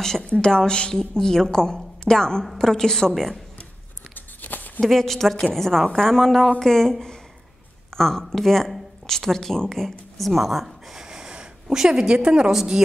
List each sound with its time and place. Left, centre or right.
0.2 s a woman's voice: left; by 3.3 s centre
4.1 s tearing: left
4.8 s a woman's voice: centre
11.1 s a sound: centre
11.7 s a woman's voice: centre